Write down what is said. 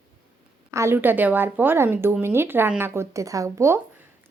আলুটা দেওয়ার পর আমি 2 মিনিট রান্না করতে থাকবো।